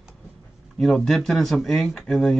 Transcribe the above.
You know, dipped it in some ink and then, you